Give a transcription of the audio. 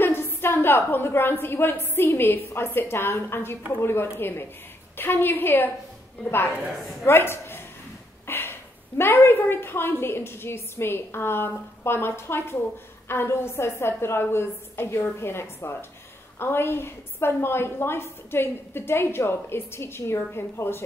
Going to stand up on the grounds that you won't see me if I sit down and you probably won't hear me. Can you hear the back? Yes. Right? Mary very kindly introduced me by my title and also said that I was a European expert. I spend my life doing the day job is teaching European politics.